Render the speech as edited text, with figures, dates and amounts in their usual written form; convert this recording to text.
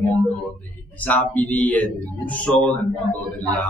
Mondo dei disabili e del lusso, nel mondo della